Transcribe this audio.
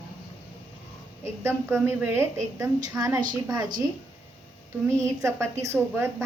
एकदम कमी वेळेत एकदम छान अशी भाजी तुम्ही ही चपातीसोबत.